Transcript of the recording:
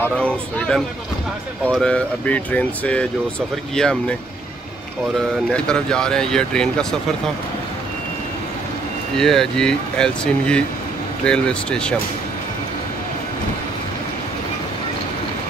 रहा हूँ स्वीडन और अभी ट्रेन से जो सफ़र किया हमने और नई तरफ जा रहे हैं। ये ट्रेन का सफ़र था। ये है जी Helsinki railway station.